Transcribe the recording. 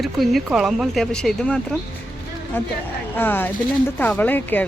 ഒരു കുഞ്ഞു കുളം പോലത്തെ, പക്ഷെ ഇത് മാത്രം അത് ഇതിലെന്തോ തവളയൊക്കെയാണ്.